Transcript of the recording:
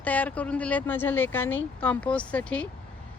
तयार करून दिलेत माझ्या लेकानी कॉम्पोस्टसाठी.